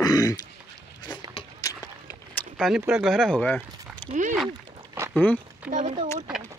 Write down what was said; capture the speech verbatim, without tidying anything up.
पानी पूरा गहरा होगा। हम्म। तब तो उठ।